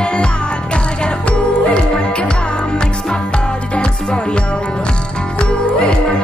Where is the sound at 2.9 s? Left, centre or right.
Centre.